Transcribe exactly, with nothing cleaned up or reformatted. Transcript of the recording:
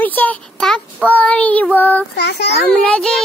থাকবো আমরা।